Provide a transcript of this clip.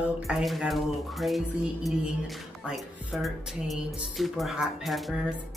I even got a little crazy eating like 13 super hot peppers.